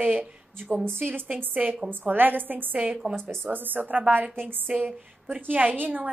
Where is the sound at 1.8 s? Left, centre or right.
Right.